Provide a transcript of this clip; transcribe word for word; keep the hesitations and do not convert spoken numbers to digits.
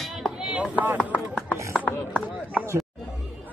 Well done.